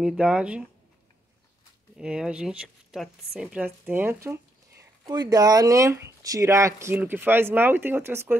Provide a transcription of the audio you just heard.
Umidade. A gente tá sempre atento. Cuidar, né? Tirar aquilo que faz mal e tem outras coisas.